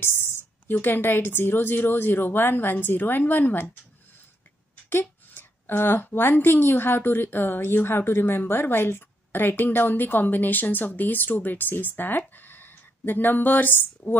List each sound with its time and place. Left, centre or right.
0.0 s a sound: left
0.7 s a woman's voice: left
5.3 s a woman's voice: left